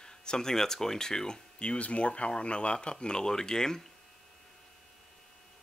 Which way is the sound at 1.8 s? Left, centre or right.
Left.